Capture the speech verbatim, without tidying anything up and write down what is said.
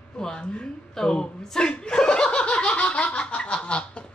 One, two, three.